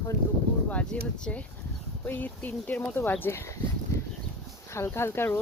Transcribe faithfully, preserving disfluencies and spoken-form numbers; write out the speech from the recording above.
এখন দুপুর বাজে হচ্ছে ওই তিনটের মতো বাজে, হালকা হালকা রোদ।